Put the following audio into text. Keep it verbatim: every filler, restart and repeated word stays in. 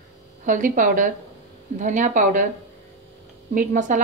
ହଳଦୀ ପାଉଡ଼ର, ଧନିଆ powder, meet ମସଲା।